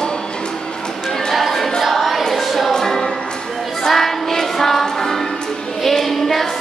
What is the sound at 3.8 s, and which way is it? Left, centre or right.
Child singing, centre.